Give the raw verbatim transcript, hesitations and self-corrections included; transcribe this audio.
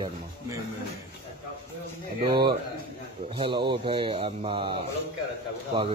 မ မေမေ ဒိုဟယ်လိုဖဲအမကွာ။